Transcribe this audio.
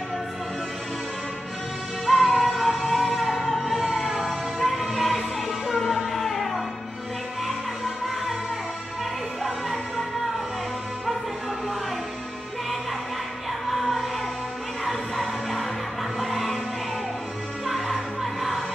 Del suo profumo. Oh Romeo, Romeo, perché sei tu Romeo? Rinnega tua madre e rifiuta il tuo nome, o se non vuoi, negati al mio amore, che non sono più una Capuleti, solo il tuo nome.